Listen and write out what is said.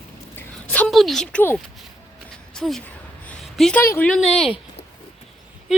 3분 20초. 30. 비슷하게 걸렸네.